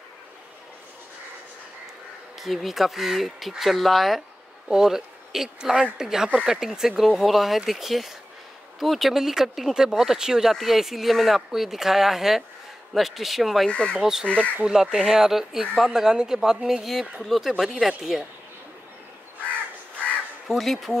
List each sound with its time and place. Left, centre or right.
2.3 s speech: centre
13.7 s speech: left
13.9 s speech: centre
20.4 s speech: centre